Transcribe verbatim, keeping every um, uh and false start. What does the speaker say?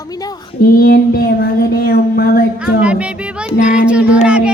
നീ എന്റെ മകനെ ഉമ്മ വെച്ചോ. ഞാനിതുവരെ.